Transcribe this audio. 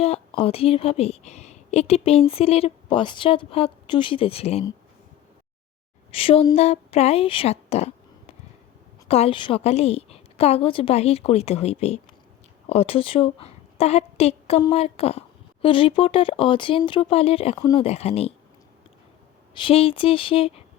অধীরভাবে একটি পেন্সিলের পশ্চাৎভাগ চুষিতেছিলেন। সন্ধ্যা প্রায় 7টা। কাল সকালেই কাগজ বাহির করিতে হইবে, অথচ তাহার টেক্কা মার্কা রিপোর্টার অজেন্দ্র পালের এখনও দেখা নেই। সেই যে সে।